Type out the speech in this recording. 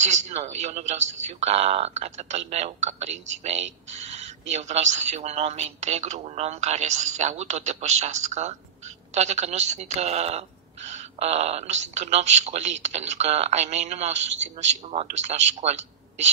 Zis nu, eu nu vreau să fiu ca tatăl meu, ca părinții mei, eu vreau să fiu un om integru, un om care să se autodepășească, toate că nu sunt un om școlit, pentru că ai mei nu m-au susținut și nu m-au dus la școli. Deși